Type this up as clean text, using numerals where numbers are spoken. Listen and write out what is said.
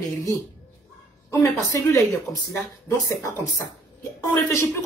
Rien. On met pas celui-là, il est comme cela, donc c'est pas comme ça. On réfléchit plus.